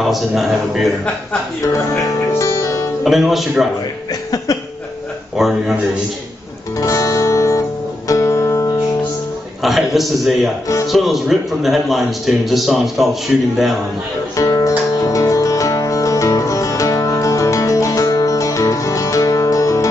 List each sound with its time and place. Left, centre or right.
0.0 s a man's voice: centre
2.3 s music: left
3.0 s a man's voice: centre
4.1 s a sound: left
5.4 s a man's voice: centre
6.8 s music: left
9.6 s a man's voice: centre
14.4 s music: left